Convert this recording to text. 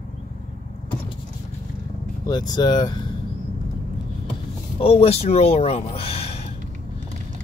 Let's, old Western Rollerama.